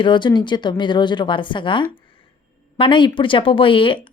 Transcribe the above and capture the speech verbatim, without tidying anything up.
ఈ రోజు నుంచి తొమ్మిది రోజులు వరుసగా మనం ఇప్పుడు చెప్పబోయే.